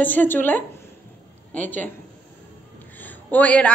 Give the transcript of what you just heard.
চুলে। এই যে ও এর।